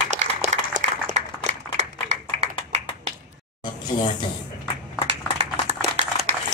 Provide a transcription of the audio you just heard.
Kalartha.